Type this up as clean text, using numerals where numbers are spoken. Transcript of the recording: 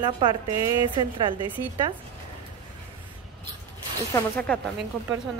La parte central de citas. Estamos acá también con personal.